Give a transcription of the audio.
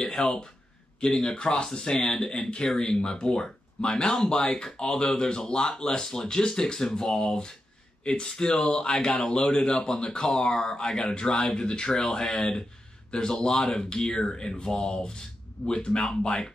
Get help getting across the sand and carrying my board. My mountain bike, although there's a lot less logistics involved, it's still, I gotta load it up on the car, I gotta drive to the trailhead. There's a lot of gear involved with the mountain bike.